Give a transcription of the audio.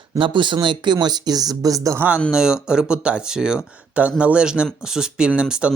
Написаний кимось із бездоганною репутацією та належним суспільним становищем.